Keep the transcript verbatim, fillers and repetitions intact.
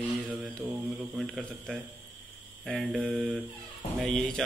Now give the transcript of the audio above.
ये सब है, तो मेरे को कमेंट कर सकता है। एंड मैं यही चाह।